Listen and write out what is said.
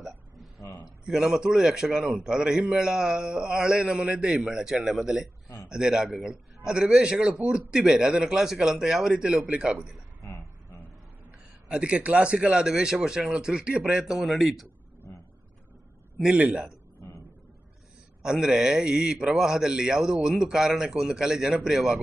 ಈಗ ನಮ್ಮ ತುಳು ಯಕ್ಷಗಾನ ಉಂಟು, ಅದರ ಹಿಮ್ಮೇಳ ಹಳೆ ನಮೂನೆದ್ದೇ ಹಿಮ್ಮೇಳ, ಚೆಂಡೆ ಮೊದಲೇ ಅದೇ ರಾಗಗಳು, ಅದರ ವೇಷಗಳು ಪೂರ್ತಿ ಬೇರೆ. ಅದನ್ನು ಕ್ಲಾಸಿಕಲ್ ಅಂತ ಯಾವ ರೀತಿಯಲ್ಲಿ ಒಪ್ಪಲಿಕ್ಕೆ ಆಗುದಿಲ್ಲ. ಅದಕ್ಕೆ ಕ್ಲಾಸಿಕಲ್ ಆದ ವೇಷಭೂಷಣಗಳ ಸೃಷ್ಟಿಯ ಪ್ರಯತ್ನವೂ ನಡೆಯಿತು, ನಿಲ್ಲಿಲ್ಲ ಅದು. ಅಂದರೆ ಈ ಪ್ರವಾಹದಲ್ಲಿ ಯಾವುದೋ ಒಂದು ಕಾರಣಕ್ಕೆ ಒಂದು ಕಲೆ ಜನಪ್ರಿಯವಾಗುವ.